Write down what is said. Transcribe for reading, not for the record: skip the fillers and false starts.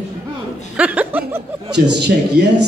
Just check yes.